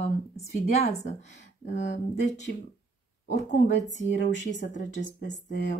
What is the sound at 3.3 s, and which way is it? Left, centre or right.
Speech, left.